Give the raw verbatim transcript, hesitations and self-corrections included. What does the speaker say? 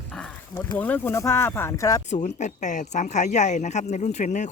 อ่าหมดห่วงเรื่องคุณภาพผ่านครับ ศูนย์แปดแปด สามขาใหญ่นะครับ ในรุ่นเทรนเนอร์